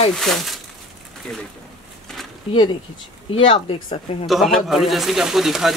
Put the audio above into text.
Right sir, ये देखिए, ये देखिए जी, ये आप देख सकते हैं। तो हमने भालू जैसे कि आपको दिखा।